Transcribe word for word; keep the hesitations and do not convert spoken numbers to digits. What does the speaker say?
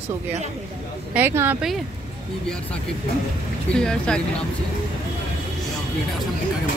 हो गया है। कहाँ पे ये? P V are Saket. P V R Saket. नाम से।